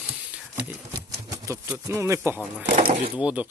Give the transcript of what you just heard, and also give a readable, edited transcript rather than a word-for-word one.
Тобто, ну, непогано. Відводок.